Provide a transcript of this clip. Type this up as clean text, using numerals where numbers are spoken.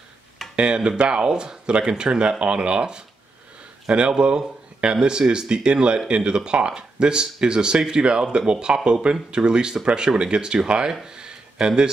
And a valve that I can turn that on and off, an elbow, and this is the inlet into the pot. This is a safety valve that will pop open to release the pressure when it gets too high, and this